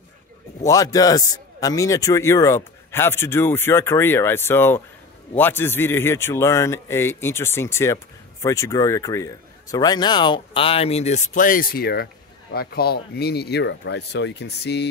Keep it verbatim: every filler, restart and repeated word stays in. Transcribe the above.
What does a miniature Europe have to do with your career, right? So watch this video here to learn a interesting tip for you to grow your career. So right now I'm in this place here I call Mini Europe, right? So you can see.